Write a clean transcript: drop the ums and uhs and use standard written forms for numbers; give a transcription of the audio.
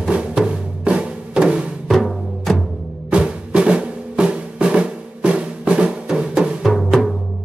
(no speech)